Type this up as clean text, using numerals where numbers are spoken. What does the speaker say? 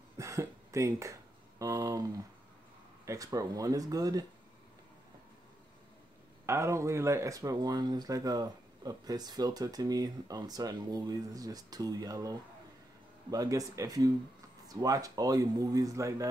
Think Expert 1 is good. I don't really like Expert 1. It's like a piss filter to me on certain movies. It's just too yellow. But I guess if you watch all your movies like that,